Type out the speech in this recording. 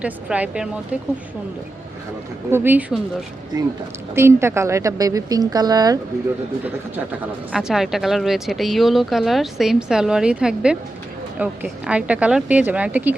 এটা স্ট্রাইপের মধ্যে খুব সুন্দর, কালার থাকবে খুবই সুন্দর। তিনটা। তিনটা কালার। এটা baby pink colour. ভিডিওতে দুইটা দেখা, চারটা কালার আছে। আচ্ছা, আরেকটা কালার রয়েছে, এটা yellow colour, same সালোয়ারই থাকবে। ওকে, আরেকটা কালার পেয়ে যাবেন। আরেকটা কি?